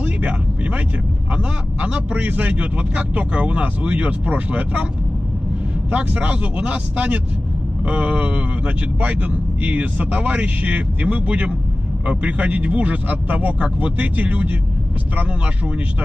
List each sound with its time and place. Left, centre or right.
0.0 s a sound: right
1.3 s speech: right
5.9 s speech: right